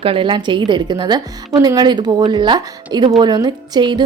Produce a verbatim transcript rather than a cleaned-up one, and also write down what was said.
എല്ലാം ചെയ്തെടുക്കുന്നത്. അപ്പോൾ നിങ്ങൾ ഇതുപോലുള്ള ഇതുപോലൊന്ന് ചെയ്ത്.